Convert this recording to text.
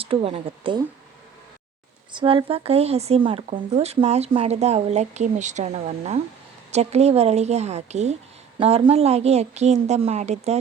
ಒಣಗುತ್ತೆ. ಸ್ವಲ್ಪ ಕೈ ಹಸಿ ಮಾಡಿಕೊಂಡು ಸ್ಮ್ಯಾಶ್ ಮಾಡಿದ ಅವಲಕ್ಕಿ ಮಿಶ್ರಣವನ್ನು ಚಕ್ಲಿ ಒರಳಿಗೆ ಹಾಕಿ, ನಾರ್ಮಲ್ ಆಗಿ ಅಕ್ಕಿಯಿಂದ ಮಾಡಿದ.